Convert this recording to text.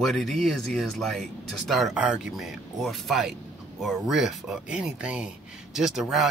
What it is is like to start an argument or a fight or a riff or anything, just to rile.